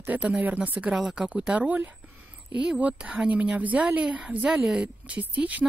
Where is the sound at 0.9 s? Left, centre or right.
Centre.